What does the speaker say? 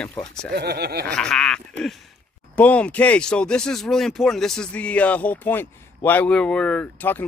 Exactly. Boom. Okay, so this is really important. This is the whole point why we were talking.